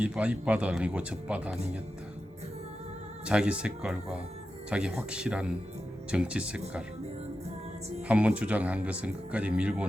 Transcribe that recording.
이바도 아니고 저바도 아니겠다. 자기 색깔과 자기 확실한 정치 색깔, 한번 주장한 것은 끝까지 밀고.